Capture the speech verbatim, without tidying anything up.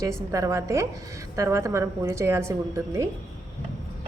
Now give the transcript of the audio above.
చేసిన తర్వాతే తర్వాత మనం పూజ చేయాల్సి ఉంటుంది.